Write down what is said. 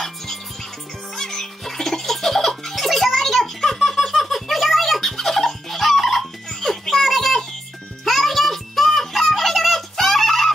It was so long ago. It was so long ago. Oh my god. Oh my god. Oh my god.